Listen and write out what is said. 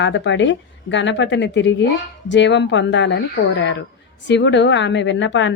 బాధపడి గణపతిని తిరిగి జీవం పొందాలని కోరారు. శివుడు ఆమె విన్నపాన్ని.